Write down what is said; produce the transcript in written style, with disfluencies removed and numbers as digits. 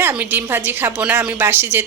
আমি ডিম ভাজি খাবো না, আমি বাসি।